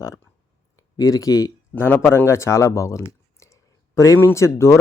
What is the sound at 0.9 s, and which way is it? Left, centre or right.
Speech, left.